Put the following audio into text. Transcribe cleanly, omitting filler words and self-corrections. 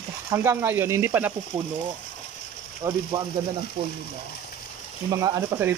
Hanggang ngayon, hindi pa napupuno. O, di ba? Ang ganda ng pool nila. May mga ano pa sa dito.